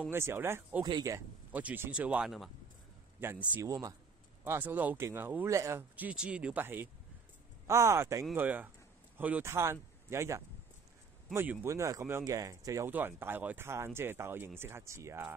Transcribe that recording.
嘅時候咧，OK 嘅，我住淺水灣啊嘛，人少啊嘛，哇，收得好勁啊，好叻啊，豬豬了不起啊，頂佢啊！去到灘有一日，咁啊原本都係咁樣嘅，就有好多人帶我去灘，即係帶我認識黑池啊。